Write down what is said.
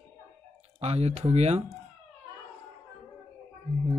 आयत हो गया।